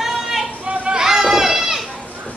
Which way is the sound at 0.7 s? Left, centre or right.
Centre.